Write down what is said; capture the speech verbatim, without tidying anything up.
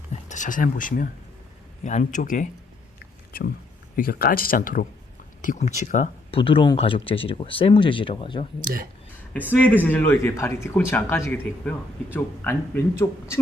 네, 자세히 한번 보시면 이 안쪽에 좀 이게 까지지 않도록 뒤꿈치가 부드러운 가죽 재질이고 세무 재질이라고 하죠. 네. 스웨이드 재질로 이게 발이 뒤꿈치 안 까지게 돼 있고요. 이쪽 안, 왼쪽 측.